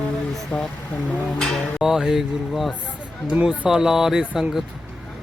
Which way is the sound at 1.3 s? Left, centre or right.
Centre.